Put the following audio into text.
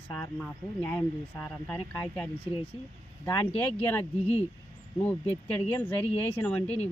Sir నాకు న్యాయం చేయి సార్ అంటానే కాగితాలు ఇసిరేసి దాంటే గిన దిగి నువ్వు బెత్తడిగిన జరిగి వేసినవంటే నీకు.